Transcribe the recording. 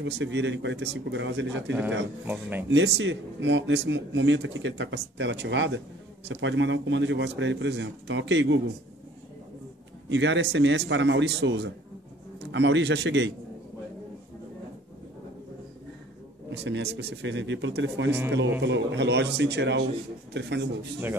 Você vira ele em 45 graus, ele já tem a tela. Movimento. Nesse momento aqui que ele está com a tela ativada, você pode mandar um comando de voz para ele, por exemplo. Então, ok, Google, enviar SMS para Mauri Souza. Amauri, já cheguei. O SMS que você fez envia pelo telefone, pelo relógio, sem tirar o telefone do bolso. Legal.